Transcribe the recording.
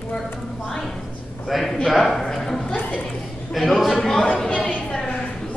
Were compliant. Thank you, Beth. And complicit in it. And those of you All the candidates that are.